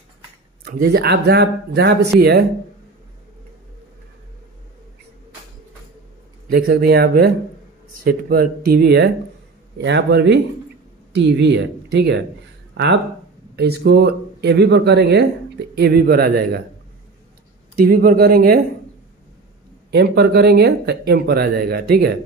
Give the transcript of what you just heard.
जैसे आप जहाँ पे सी है देख सकते हैं, यहाँ पे सेट पर टीवी है, यहाँ पर भी टीवी है, ठीक है। आप इसको एबी पर करेंगे तो एबी पर आ जाएगा, टीवी पर करेंगे, एम पर करेंगे तो एम पर आ जाएगा, ठीक है।